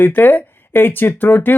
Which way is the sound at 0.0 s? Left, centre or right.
Left.